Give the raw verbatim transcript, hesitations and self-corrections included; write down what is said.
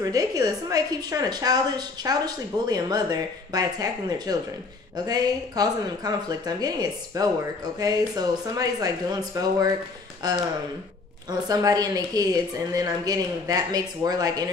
Ridiculous. Somebody keeps trying to childish, childishly bully a mother by attacking their children, okay? Causing them conflict. I'm getting it spell work, okay? So somebody's like doing spell work um, on somebody and their kids, and then I'm getting that makes warlike energy.